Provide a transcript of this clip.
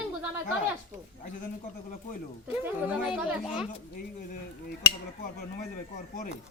জামাই কবে আসবো? আইসা জানি কথাগুলো কইলো। তো জামাই কবে আসবো? এই কথাগুলো কওয়ার পর, নমাজ ভাই কওয়ার পরে।